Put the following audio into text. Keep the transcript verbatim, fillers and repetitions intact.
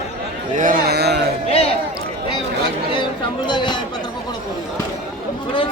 ಸಂಬಳದಾಗ ಇಪ್ಪತ್ತು ರೂಪಾಯಿ ಕೊಡಬೇಕು.